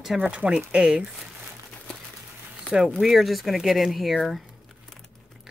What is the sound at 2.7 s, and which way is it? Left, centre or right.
Speech, centre.